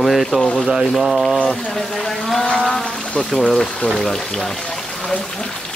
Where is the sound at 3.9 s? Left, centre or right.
Centre.